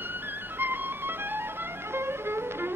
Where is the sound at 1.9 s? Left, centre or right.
Right.